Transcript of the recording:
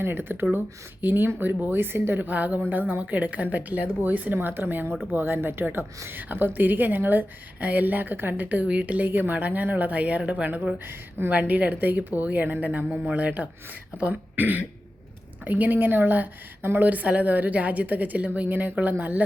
എടുത്തിട്ടുള്ളൂ. ഇനിയും ഒരു ബോയ്സിന്റെ ഒരു ഭാഗമുണ്ട്, അത് നമുക്ക് എടുക്കാൻ പറ്റില്ല. അത് ബോയ്സിന് മാത്രമേ അങ്ങോട്ട് പോകാൻ പറ്റൂ കേട്ടോ. അപ്പോൾ തിരികെ ഞങ്ങൾ എല്ലാമൊക്കെ കണ്ടിട്ട് വീട്ടിലേക്ക് മടങ്ങാനുള്ള തയ്യാറെടുപ്പാണ്. വണ്ടിയുടെ അടുത്തേക്ക് പോവുകയാണ് എന്റെ നമ്മമ്മോൾ കേട്ടോ. അപ്പം ഇങ്ങനെയുള്ള നമ്മളൊരു സ്ഥലത്ത് ഒരു രാജ്യത്തൊക്കെ ചെല്ലുമ്പോൾ ഇങ്ങനെയൊക്കെയുള്ള നല്ല.